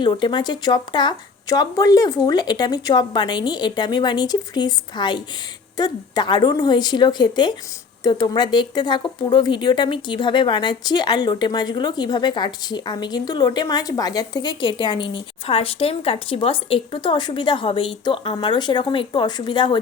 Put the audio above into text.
লোটে মাছের চপটা, চপ বললে ভুল, এটা আমি চপ বানাইনি, এটা আমি বানিয়েছি ফিশ ফ্রাই। তো দারুণ হয়েছিল খেতে। তো তোমরা দেখতে থাকো পুরো ভিডিওটা আমি কিভাবে বানাচ্ছি আর লোটে মাছগুলো কিভাবে কাটছি। আমি কিন্তু লোটে মাছ বাজার থেকে কেটে আনিনি, ফার্স্ট টাইম কাটছি বস, একটু তো অসুবিধা হবেই। তো আমারও সেরকম একটু অসুবিধা।